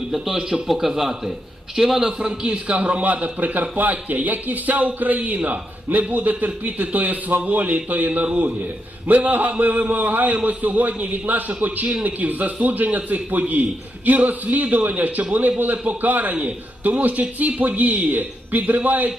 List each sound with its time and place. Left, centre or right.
0.1 s a man's voice: centre; by 19.1 s right